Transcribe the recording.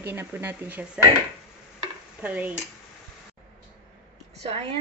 Lagyan na po natin siya sa plate. So, ayan.